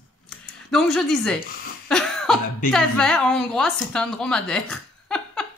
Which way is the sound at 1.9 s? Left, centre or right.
Centre.